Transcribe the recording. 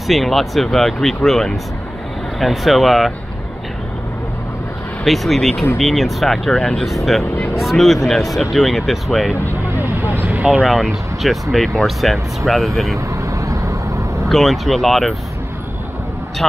Seeing lots of Greek ruins. And so basically the convenience factor and just the smoothness of doing it this way all around just made more sense rather than going through a lot of time.